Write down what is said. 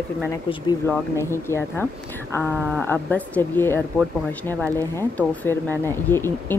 फिर मैंने कुछ भी व्लॉग नहीं किया था। अब बस जब ये एयरपोर्ट पहुंचने वाले हैं तो फिर मैंने ये इन।